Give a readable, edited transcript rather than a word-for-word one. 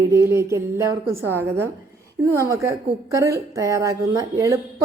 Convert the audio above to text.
വീഡിയോയിലേക്ക് എല്ലാവർക്കും സ്വാഗതം. ഇന്ന് നമുക്ക് കുക്കറിൽ തയ്യാറാക്കുന്ന എളുപ്പ